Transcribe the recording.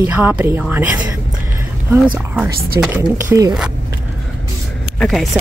Hoppity on it. Those are stinking cute. Okay, so